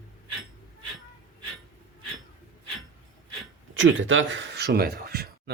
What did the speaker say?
Чути, так? Шумить, в общем.